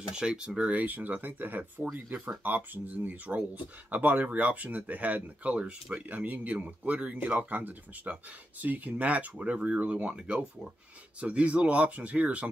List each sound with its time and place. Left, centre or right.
0.1 s speech: centre